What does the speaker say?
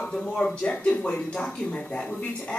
The more objective way to document that would be to